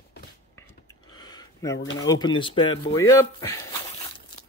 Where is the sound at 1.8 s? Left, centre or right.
Left.